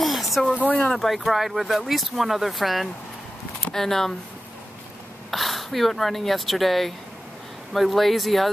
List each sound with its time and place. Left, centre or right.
0.0 s a sound: centre
0.6 s speech: left
0.9 s speech: centre
5.3 s speech: centre